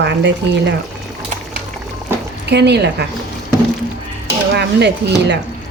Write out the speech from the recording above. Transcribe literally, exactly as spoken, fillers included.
วานได้ทีแล้ว แค่นี้แหละค่ะ แต่ว่ามันได้ทีแล้ว